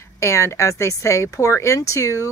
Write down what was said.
And as they say, pour into.